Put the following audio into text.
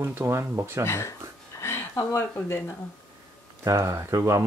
분 동안 먹질 않네요. 안 먹을 거면 내놔. 자, 결국 안.